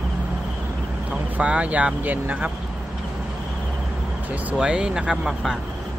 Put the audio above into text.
ท้องฟ้ายามเย็นนะครับ สวยๆนะครับมาฝาก